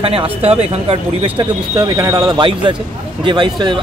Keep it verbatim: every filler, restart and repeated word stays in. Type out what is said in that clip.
এখানে আসতে হবে, এখানকার পরিবেশটাকে বুঝতে হবে। এখানে একটা আলাদা ভাইবস আছে, যে ভাইবসটা।